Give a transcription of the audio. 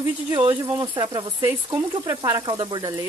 No vídeo de hoje eu vou mostrar pra vocês como que eu preparo a calda bordalesa.